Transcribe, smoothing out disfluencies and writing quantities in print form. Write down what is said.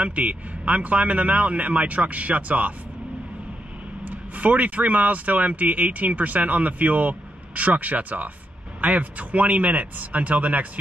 Empty. I'm climbing the mountain and my truck shuts off. 43 miles till empty, 18% on the fuel, truck shuts off. I have 20 minutes until the next fuel.